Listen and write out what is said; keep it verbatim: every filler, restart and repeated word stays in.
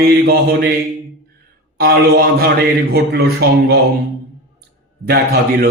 গহনে আলো আঁধারের ঘটল সঙ্গম, দেখা দিল।